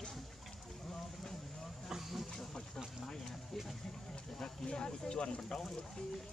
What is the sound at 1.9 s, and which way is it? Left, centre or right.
Speech, centre.